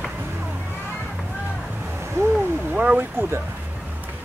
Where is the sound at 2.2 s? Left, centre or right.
Right.